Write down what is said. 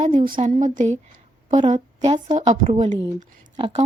दिवसांमध्ये परत त्याचं अप्रुव्हल येईल. अकाउंट.